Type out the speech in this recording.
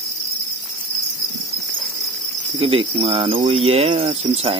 Cái việc mà nuôi dế sinh sản.